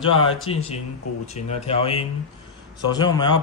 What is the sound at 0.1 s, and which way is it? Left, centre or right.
Speech, centre.